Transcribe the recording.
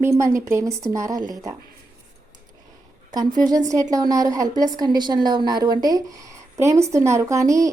మిమ్మల్ని ప్రేమిస్తున్నారా లేదా? కన్ఫ్యూజన్ స్టేట్లో ఉన్నారు, హెల్ప్లెస్ కండిషన్లో ఉన్నారు. అంటే ప్రేమిస్తున్నారు కానీ.